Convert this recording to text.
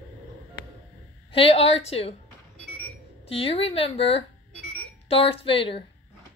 Hey R2, do you remember Darth Vader?